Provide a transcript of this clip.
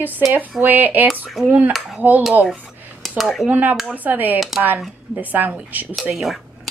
Usé es un whole loaf. So, una bolsa de pan de sándwich usé yo.